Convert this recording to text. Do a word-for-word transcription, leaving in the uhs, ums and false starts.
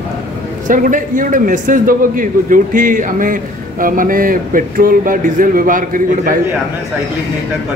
Sir, ଗୋଟେ ଇଏ ଗୋଟେ ମେସେଜ ଦେବ କି, ଯେଉଁଠି ଆମେ ଅ, ମାନେ ପେଟ୍ରୋଲ ବା ଡିଜେଲ ବ୍ୟବହାର କରି ଗୋଟେ ବାୟୁ ଆମେ ସାଇକ୍ଲିଂ ଏଇଟା।